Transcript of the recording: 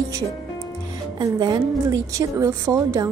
Leachate. And then the leachate will fall down.